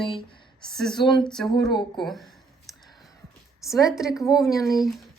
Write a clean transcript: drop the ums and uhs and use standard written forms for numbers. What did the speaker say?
Сезон цього року. Светрик вовняний.